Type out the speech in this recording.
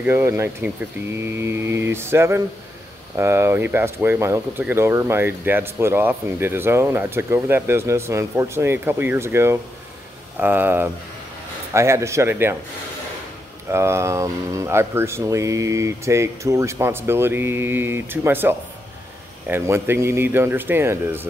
In 1957, he passed away. My uncle took it over. My dad split off and did his own. I took over that business, and unfortunately, a couple years ago, I had to shut it down. I personally take tool responsibility to myself. And one thing you need to understand is